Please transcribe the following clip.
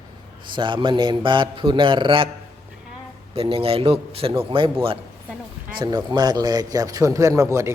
สามเณรบาสผู้น่ารัก ครับ เป็นยังไงลูกสนุกไหมบวช สนุกครับ สนุกมากเลยจะชวนเพื่อนมาบวชอีก